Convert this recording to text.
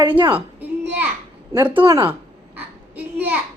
കഴിഞ്ഞോ? ഇല്ല. നിർത്തുവാണോ? ഇല്ല.